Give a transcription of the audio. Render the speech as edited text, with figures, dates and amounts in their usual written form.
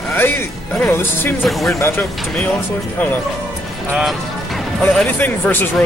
I don't know. This seems like a weird matchup to me, honestly. I don't know. Anything versus.